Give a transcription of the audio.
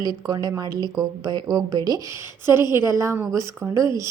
ಇದ್ಕೊಂಡೆ ಮಾಡ್ಲಿಕ್ಕೆ ಹೋಗಬೇಡಿ. ಸರಿ, ಇದೆಲ್ಲ ಮುಗಿಸ್ಕೊಂಡು.